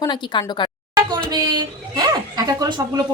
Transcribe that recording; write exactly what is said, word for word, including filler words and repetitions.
না কি কাণ্ড করবে। হ্যাঁ, এক এক করে সবগুলো।